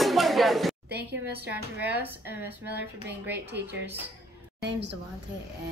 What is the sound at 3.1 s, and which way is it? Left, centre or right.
Speech, right.